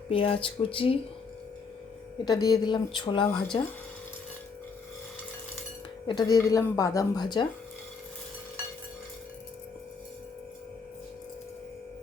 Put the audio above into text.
পেঁয়াজ কুচি, এটা দিয়ে দিলাম ছোলা ভাজা, এটা দিয়ে দিলাম বাদাম ভাজা।